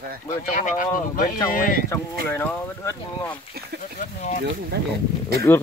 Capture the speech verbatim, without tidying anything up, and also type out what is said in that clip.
Mưa trong nó bên trong ấy, trong người nó ướt ướt cũng ngon. Ướt ướt.